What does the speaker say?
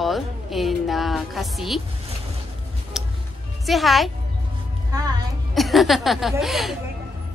In Khasi. Say hi. Hi.